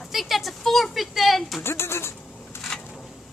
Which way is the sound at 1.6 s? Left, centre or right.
Left.